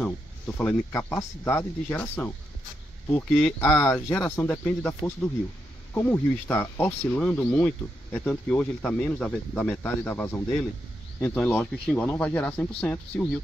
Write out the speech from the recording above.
Estou falando em capacidade de geração, porque a geração depende da força do rio. Como o rio está oscilando muito, é tanto que hoje ele está menos da metade da vazão dele, então é lógico que o Xingó não vai gerar 100% se o rio